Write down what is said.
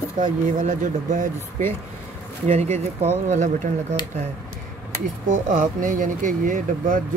का ये वाला जो डब्बा है जिस पे यानी कि जो पावर वाला बटन लगा होता है, इसको आपने यानी कि ये डब्बा जो।